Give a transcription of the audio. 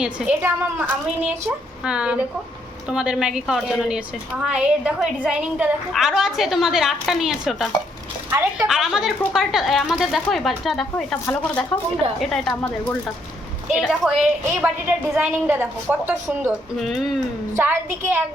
নিয়েছে। এটা আমার আমি নিয়েছে। হ্যাঁ। এই দেখো। তোমাদের ম্যাগি খাওয়ার জন্য নিয়েছে। হ্যাঁ, এই দেখো, এই ডিজাইনিংটা দেখো। আরো আছে তোমাদের, আটটা নিয়েছে ওটা। আরেকটা। আর আমাদের ক্রোকারটা, আমাদের দেখো, এই বাটিটা দেখো, এটা ভালো করে দেখো। কোনটা? এটা এটা আমাদের গোলটা। এই দেখো, এই বাটিটার ডিজাইনিংটা দেখো কত সুন্দর। চারদিকে।